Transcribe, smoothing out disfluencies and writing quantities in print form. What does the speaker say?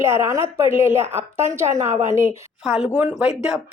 रानात पडलेल्या आप्तांच्या नावाने फाल्गुन वैद्य.